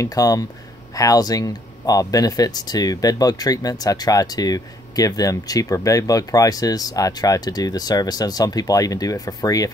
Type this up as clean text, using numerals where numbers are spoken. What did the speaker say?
Income, housing, benefits to bedbug treatments. I try to give them cheaper bedbug prices. I try to do the service, and some people I even do it for free if